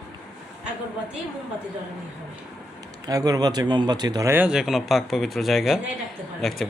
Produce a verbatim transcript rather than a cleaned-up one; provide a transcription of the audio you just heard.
আগরবাতি মোমবাতি ধরানি হবে। আগরবাতি মোমবাতি ধরাইয়া যে কোনো পাক পবিত্র জায়গা জায়গায় রাখতে পারবে। রাখতে।